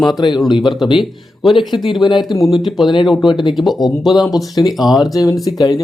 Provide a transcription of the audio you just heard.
മാത്രമേ ഉള്ളൂ. ഇവർ തമ്മിൽ 1,20,317 വോട്ടുമായിട്ട് നിൽക്കുമ്പോൾ ഒമ്പതാം പൊസിഷനിൽ RJ Vincy കഴിഞ്ഞ.